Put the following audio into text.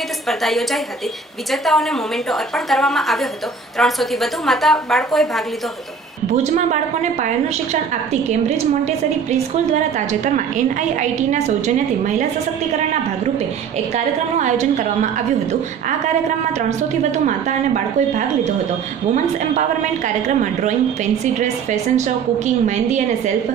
સ્પર્ધા યોજાઈ હતી. વિજેતાઓને મોમેન્ટો અર્પણ કરવામાં આવ્યો હતો. 300થી વધુ માતા બાળકોએ ભાગ લીધો હતો. ભુજમાં બાળકોને પાયાનું શિક્ષણ આપતી Cambridge Montessori pre school દ્વારા તાજેતરમાં એનઆઈઆઈટીના સૌજન્યથી મહિલા સશક્તિકરણના ભાગરૂપે એક કાર્યક્રમનું આયોજન કરવામાં આવ્યું હતું. આ કાર્યક્રમમાં 300થી વધુ માતા અને બાળકોએ ભાગ લીધો હતો. વુમન્સ એમ્પાવરમેન્ટ કાર્યક્રમમાં drawing, fancy dress, fashion show, cooking, મહેંદી અને સેલ્ફ